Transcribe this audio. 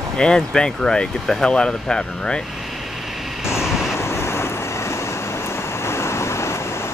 And bank right. Get the hell out of the pattern, right?